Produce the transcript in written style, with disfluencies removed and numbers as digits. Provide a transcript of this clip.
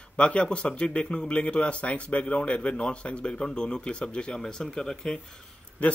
बाकी आपको सब्जेक्ट देखने को मिलेंगे तो यहाँ science background as well non science background दोनों के लिए सब्जेक्ट यहाँ मेंशन कर रखे हैं।